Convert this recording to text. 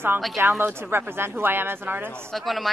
Song to download to represent who I am as an artist. Like one of my.